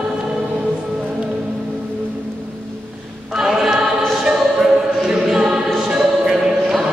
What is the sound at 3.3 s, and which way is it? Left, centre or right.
Choir, centre.